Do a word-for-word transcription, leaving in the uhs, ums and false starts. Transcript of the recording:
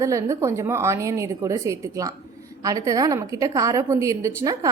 அதுலேருந்து கொஞ்சமாக ஆனியன் இது கூட சேர்த்துக்கலாம். அடுத்ததாக நம்மக்கிட்ட காரப்பூந்தி இருந்துச்சுன்னா.